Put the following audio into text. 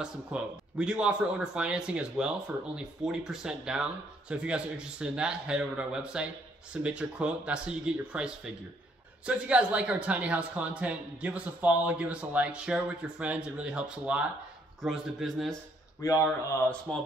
Custom quote. We do offer owner financing as well for only 40% down. So if you guys are interested in that, head over to our website, submit your quote. That's how you get your price figure. So if you guys like our tiny house content, give us a follow, give us a like, share it with your friends. It really helps a lot, grows the business. We are a small